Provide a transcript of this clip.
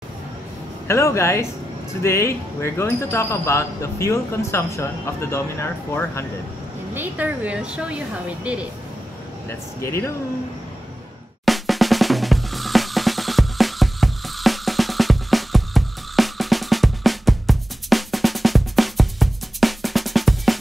Hello guys! Today, we're going to talk about the fuel consumption of the Dominar 400. And later, we will show you how we did it. Let's get it on!